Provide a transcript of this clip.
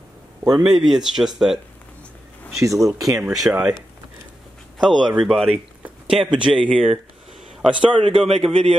Or maybe it's just that she's a little camera shy. Hello everybody, Tampa Jay here. I started to go make a video.